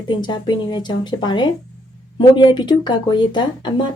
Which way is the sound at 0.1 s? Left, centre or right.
Centre.